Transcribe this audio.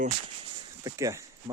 Таке.